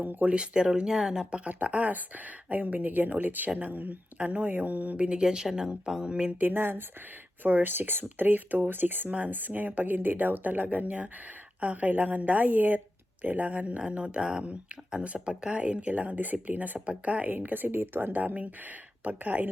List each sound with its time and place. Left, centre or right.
0.0 s speech: right
0.3 s speech: centre
1.5 s speech: right
4.9 s speech: centre
6.5 s speech: right
17.3 s speech: right